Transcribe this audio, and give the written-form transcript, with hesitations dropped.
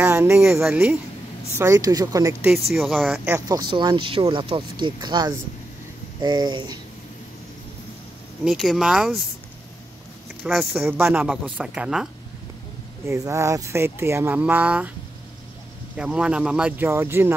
Ndenge ezali, soyez toujours connectés sur Air Force One Show, la force qui écrase. Mickey Mouse, place bana bakosakana. Eza fête ya mama ya mwana mama Georgina.